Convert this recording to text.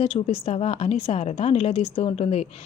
చూపిస్తావా అని శారద నిలదీస్తూ ఉంటుంది.